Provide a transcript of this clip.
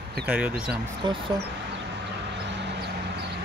Pe care eu deja am scos-o.